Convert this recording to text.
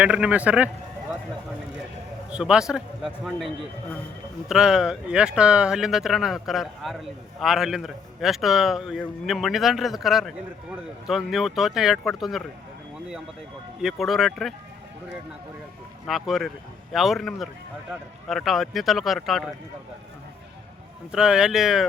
ಏನ್ರಿ ನಿಮ್ಮ ಹೆಸರು ರೀ? ಸುಭಾಷ್ ಲಕ್ಷ್ಮಣ್ ಡಂಗಿ. ಸುಭಾಷ್ ರೀ. ಲಕ್ಷ್ಮಣ್ ಡಂಗಿ. ನಂತರ ಎಷ್ಟು ಹಲ್ಲಿಂದ ಐತ್ರಿ ಅಣ್ಣ ಕರಾರ್? ಆರಲ್ಲಿ. ಆರು ಹಲ್ಲಿಂದ ರೀ. ಎಷ್ಟು ನಿಮ್ಮ ಮನಿದನ್ರಿ ಇದು ಕರಾರ್ ರೀ? ಇಲ್ರಿ, ತೊಗೊಂಡಿದ್ದೀವಿ. ನೀವು ತೋತ್ನ ಎಷ್ಟು ಕೊಟ್ಟು ತೊಂದಿರಿ? 1.85 ಕೊಟ್ಟು. ಈಗ ಕೊಡೋ ರೇಟ್ ರೀ? ಕೊಡು ರೇಟ್ 4.5 ಹೇಳ್ತೀವಿ. 4.5 ರೀ. ಯಾವ ರೀ ನಿಮ್ದು ರೀ? ಅರ್ಟಾಡ್ರಿ. ಅರಟಾ, ಹತ್ತನೇ ತಾಲೂಕು ಅರಟಾಡ್ ರೀ. ನಂತರ ಎಲ್ಲಿ?